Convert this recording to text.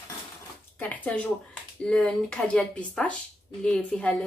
كنحتاجوا النكهة ديال ال pistache اللي فيها.